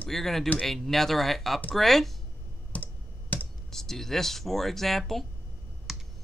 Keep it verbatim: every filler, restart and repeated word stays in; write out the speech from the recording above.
We are gonna do a netherite upgrade. Let's do this for example.